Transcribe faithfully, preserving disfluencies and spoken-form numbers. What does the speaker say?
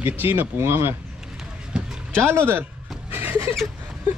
गिच्ची नपूंगा मैं। चल उधर।